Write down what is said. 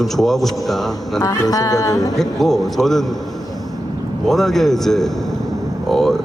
좀 좋아하고 싶다라는 그런 생각을 했고, 저는 워낙에 이제